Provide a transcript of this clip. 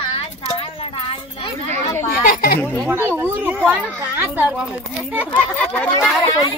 ஊருக்கு போன காசு.